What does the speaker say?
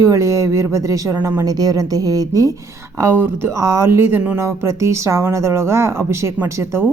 ಒಳೆಯ ವೀರಭದ್ರೇಶ್ವರನ ಮನೆ ದೇವ್ರಂತ ಹೇಳಿದ್ನಿ. ಅವ್ರದ್ದು ಅಲ್ಲಿದನ್ನು ನಾವು ಪ್ರತಿ ಶ್ರಾವಣದೊಳಗೆ ಅಭಿಷೇಕ ಮಾಡಿಸಿರ್ತೇವೆ.